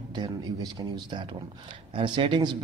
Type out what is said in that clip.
Then you guys can use that one. And settings.